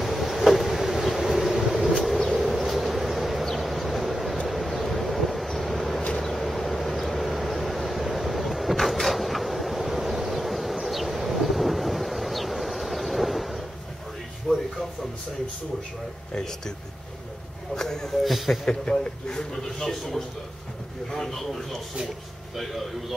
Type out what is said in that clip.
But it come from the same source, right? Hey, stupid. Because ain't nobody delivered. There's no source though. There's no source. It was.